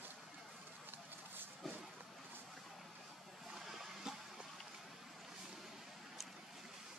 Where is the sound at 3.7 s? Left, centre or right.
Centre.